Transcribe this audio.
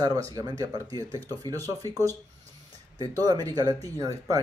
Básicamente a partir de textos filosóficos de toda América Latina, de España.